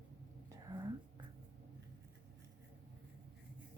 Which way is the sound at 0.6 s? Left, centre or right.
Centre.